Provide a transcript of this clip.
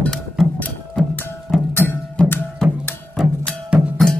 (no speech)